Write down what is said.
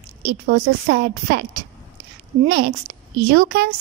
It was a sad fact. Next, you can